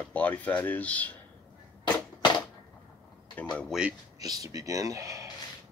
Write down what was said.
Body fat is and my weight, just to begin.